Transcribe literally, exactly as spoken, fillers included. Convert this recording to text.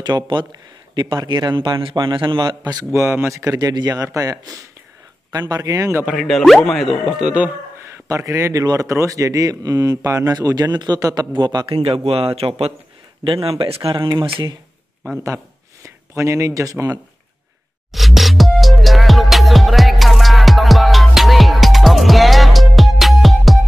Copot di parkiran panas-panasan pas gua masih kerja di Jakarta ya. Kan parkirnya nggak pernah di dalam rumah itu. Waktu itu parkirnya di luar terus, jadi hmm, panas hujan itu tetap gua pakai, nggak gua copot. Dan sampai sekarang nih masih mantap. Pokoknya ini jos banget. Jangan lupa subrek sama tombol ring. Oke.